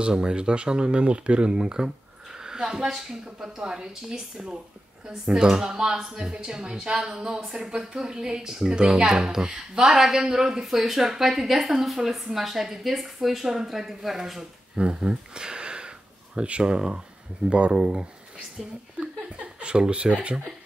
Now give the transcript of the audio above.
Aici, dar așa noi mai mult pe rând mâncăm. Da, îmi place că e încăpătoare, aici este loc. Când stăm la masă, noi facem aici anul nou, sărbătorile aici, când e iarnă. Vara avem noroc de foișor, poate de asta nu folosim așa de des, că foișor într-adevăr ajută. Aici barul Cristinei. Și al lui Sergiu.